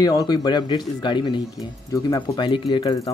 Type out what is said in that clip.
और कोई बड़े अपडेट्स इस गाड़ी में नहीं किए हैं, जो कि मैं आपको पहले ही क्लियर कर देता हूँ।